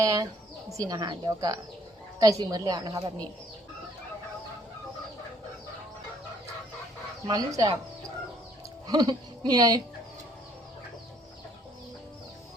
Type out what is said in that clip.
จั่งซี้นะคะ เดี๋ยวก็ใกล้สิหมดแล้วนะคะ แบบนี้ มันแซ่บ เหนื่อย